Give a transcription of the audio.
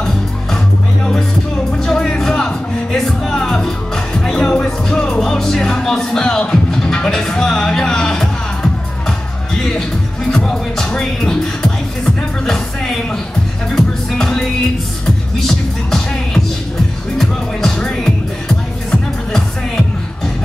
Hey yo, it's cool. Put your hands up. It's love. Hey yo, it's cool. Oh shit, I almost fell. But it's love, yeah. Yeah, we grow and dream. Life is never the same. Every person bleeds. We shift and change. We grow and dream. Life is never the same.